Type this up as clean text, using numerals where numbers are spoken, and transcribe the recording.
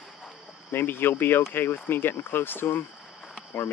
Maybe he'll be okay with me getting close to him. Or